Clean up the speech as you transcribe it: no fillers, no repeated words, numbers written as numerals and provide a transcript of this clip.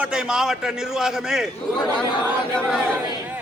மாவட்ட நிர்வாகமே.